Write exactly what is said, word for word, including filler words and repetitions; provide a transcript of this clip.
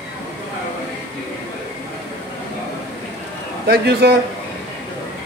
Thank you, sir.